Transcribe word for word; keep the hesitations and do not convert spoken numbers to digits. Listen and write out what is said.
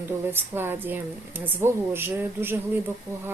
В складі зволожує дуже глибоко.